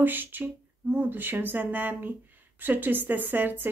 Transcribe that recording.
Módl się za nami. Przeczyste serce.